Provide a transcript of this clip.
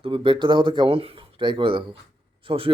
তুমি বেডটা দেখো তো কেমন, ট্রাই করে দেখো। সব শুয়ে।